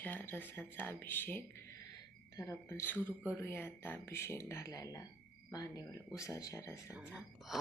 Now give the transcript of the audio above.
रसाचा अभिषेक. तर आपण सुरू करूया आता अभिषेक घालायला महादेवाला उसाच्या रसाचा.